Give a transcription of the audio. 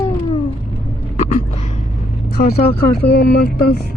Kartal kartal olmaktan.